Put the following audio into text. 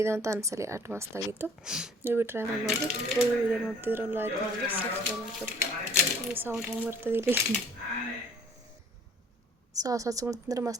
ಅಂತ ಅನ್ಸಲಿ, ಅಷ್ಟು ಮಸ್ತಾಗಿತ್ತು. ನೀವು ಟ್ರೈ ಮಾಡಿ ನೋಡಿರಿ. ಫುಲ್ ವೀಡಿಯೋ ನೋಡ್ತಿದ್ರೆ ಲೈಕ್ ಮಾಡಿ, ಸಬ್ಸ್ಕ್ರೈಬ್ ಮಾಡ್ಕೊರಿ. ಈ ಸೌಂಡ್ ಹೆಂಗೆ ಬರ್ತದೆ ಇಲ್ಲಿ. ಸಾಸ್ ಹಚ್ಕೊಂಡು ತಿಂದ್ರೆ ಮಸ್ತ್.